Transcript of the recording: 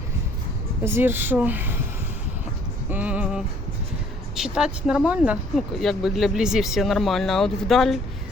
Зір, що читати нормально, ну, якби для близі все нормально, а от вдаль.